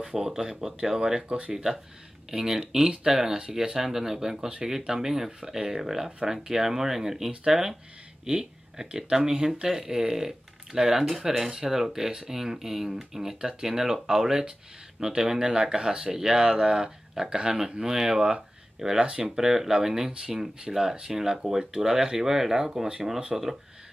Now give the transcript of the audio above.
Fotos, he posteado varias cositas en el Instagram, así que ya saben dónde me pueden conseguir también, ¿verdad? Frankie Armor en el Instagram. Y aquí está, mi gente, la gran diferencia de lo que es en estas tiendas, los outlets. No te venden la caja sellada, la caja no es nueva, ¿verdad? Siempre la venden sin la cobertura de arriba, ¿verdad? Como decimos nosotros.